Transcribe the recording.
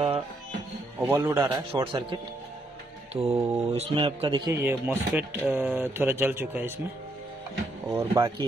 Overload आ रहा है, short circuit. तो इसमें आपका देखिए ये मॉसफेट थोड़ा जल चुका है इसमें, और बाकी।